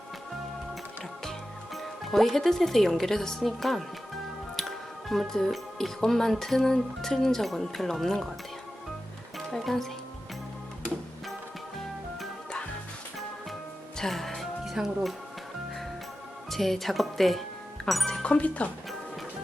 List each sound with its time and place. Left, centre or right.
1.2 s speech: centre
9.5 s speech: centre
14.0 s music: centre
16.5 s speech: centre
17.8 s music: centre
18.2 s speech: left